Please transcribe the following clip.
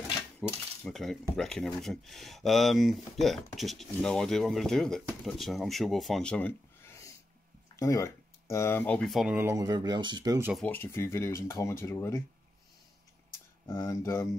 Whoops, okay, wrecking everything. Yeah, just no idea what I'm going to do with it, but I'm sure we'll find something. Anyway, I'll be following along with everybody else's builds. I've watched a few videos and commented already. And